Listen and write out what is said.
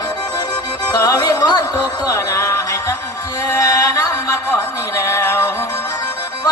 ขอวิงวอนทุกตัวหน้าให้จำเชื่อนำมาก่อนนี้แล้ว